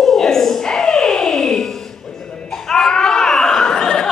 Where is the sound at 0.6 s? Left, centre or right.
Centre.